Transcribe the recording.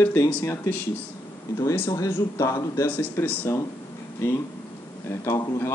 Pertencem a Tx. Então esse é o resultado dessa expressão em cálculo relativo.